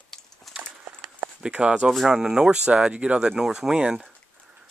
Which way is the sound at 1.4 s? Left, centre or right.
Centre.